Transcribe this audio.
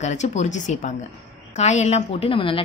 கரைச்சி பொரிச்சு சேர்ப்பாங்க. காயெல்லாம் போட்டு நம்ம நல்லா.